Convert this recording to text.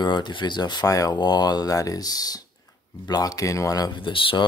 Out if it's a firewall that is blocking one of the